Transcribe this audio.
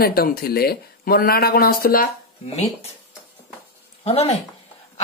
ଏଟମ ଥିଲେ ମୋର ନାଁଟା କଣ ଆସୁଥିଲା? ମିଥ୍, ହଁ ନା ନାଇଁ?